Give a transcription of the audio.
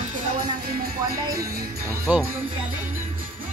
Kilawan ang imong kuan day. Ang phone. Lumpia day.